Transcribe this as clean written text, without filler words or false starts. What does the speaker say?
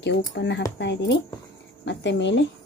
ಉಪ್ಪನ್ನು ಹಾಕ್ತಾ ಇದ್ದೀನಿ. ಮತ್ತು ಮೇಲೆ.